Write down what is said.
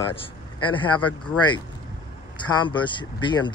Much and have a great Tom Bush BMW.